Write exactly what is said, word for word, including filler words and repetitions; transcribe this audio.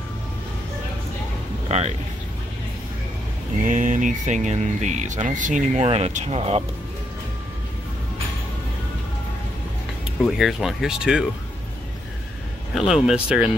All right. Anything in these? I don't see any more on the top. Ooh, here's one. Here's two. Hello, Mister and